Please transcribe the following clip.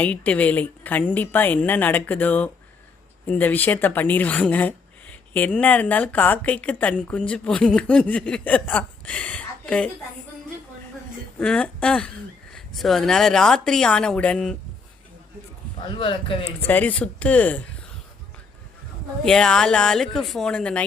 Night வேலை கண்டிப்பாக என்ன நடக்குதோ இந்த விஷயத்த பண்ணிடுவாங்க. என்ன இருந்தாலும் காக்கைக்கு தன் குஞ்சு பொன் குஞ்சு. ஸோ அதனால் ராத்திரி ஆனவுடன் பல் வளர்க்க வேண்டும். சரி சுத்து. ஆள் ஆளுக்கு ஃபோன் இந்த.